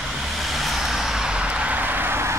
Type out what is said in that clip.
(no speech)